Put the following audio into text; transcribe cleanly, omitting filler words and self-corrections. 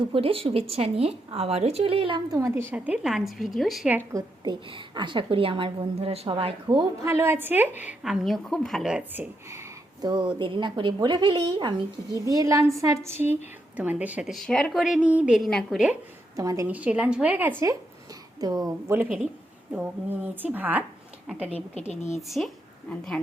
দুপুরে শুভেচ্ছা নিয়ে আবারও চলে এলাম তোমাদের সাথে lunch video share করতে। আশা করি আমার বন্ধুরা সবাই খুব ভালো আছে, আমিও খুব ভালো আছি। তো দেরি না করে বলে ফেলি আমি কী কী দিয়ে লাঞ্চ সারছি, তোমাদের সাথে শেয়ার করে নিই। দেরি না করে, তোমাদের নিশ্চয়ই লাঞ্চ হয়ে গেছে, তো বলে ফেলি। তো নিয়ে নিয়েছি ভাত, একটা লেবু কেটে নিয়েছি, আর।